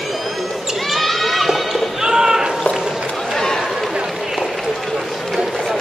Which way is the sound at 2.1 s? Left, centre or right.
Right.